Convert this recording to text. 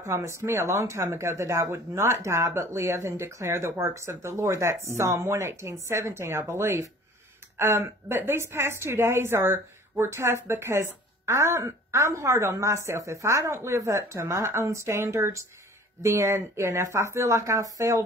Promised me a long time ago that I would not die but live and declare the works of the Lord. That's Psalm 118:17, I believe. But these past 2 days were tough because I'm hard on myself. If I don't live up to my own standards, then, and if I feel like I've failed